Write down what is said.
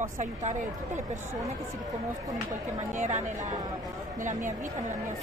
Possa aiutare tutte le persone che si riconoscono in qualche maniera nella mia vita, nella mia